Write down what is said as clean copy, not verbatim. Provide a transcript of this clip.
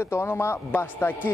Το όνομα Μπαστακή.